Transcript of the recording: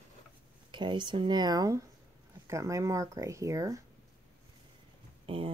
Okay, so now I've got my mark right here, and